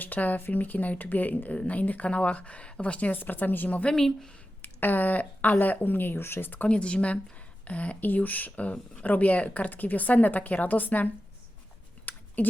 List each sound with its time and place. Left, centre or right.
0.0 s speech: left
3.8 s speech: centre
4.6 s speech: left
6.7 s speech: left
12.1 s a sound: left